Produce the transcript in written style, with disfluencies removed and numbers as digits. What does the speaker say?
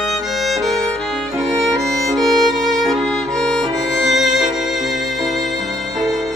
(no speech)